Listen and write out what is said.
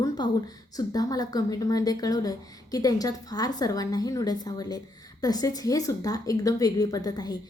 पाहून सुद्धा मला कमेंटमध्ये कळवलं की त्यांच्यात फार सर्वांनाही नूडल्स आवडलेत. तसेच हे सुद्धा एकदम वेगळी पद्धत आहे.